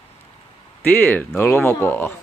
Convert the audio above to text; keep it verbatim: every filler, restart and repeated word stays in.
딜 놀고 먹고.